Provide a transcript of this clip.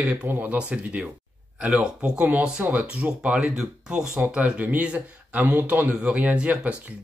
Répondre dans cette vidéo. Alors, pour commencer, on va toujours parler de pourcentage de mise. Un montant ne veut rien dire parce qu'il